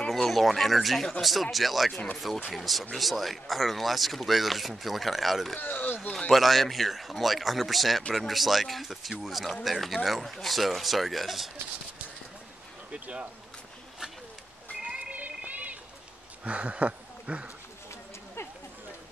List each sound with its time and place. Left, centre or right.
0.1 s speech: centre
5.6 s speech: left
6.3 s speech: centre
14.9 s a sound: right
16.4 s speech: right